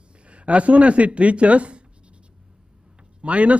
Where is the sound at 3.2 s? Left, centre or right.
Right.